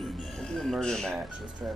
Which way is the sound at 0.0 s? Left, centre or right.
Centre.